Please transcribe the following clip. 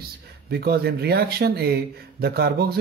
Because in reaction A, the carboxylic